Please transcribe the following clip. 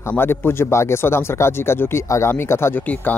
हमारे पूज्य बागेश्वर धाम सरकार जी का जो कि आगामी कथा जो कि